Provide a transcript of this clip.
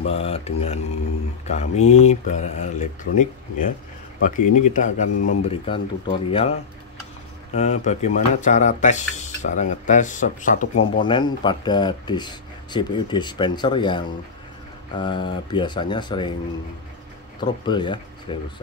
Dengan kami Bara Elektronik ya. Pagi ini kita akan memberikan tutorial bagaimana cara ngetes satu komponen pada CPU dispenser yang biasanya sering trouble ya, sering rusak.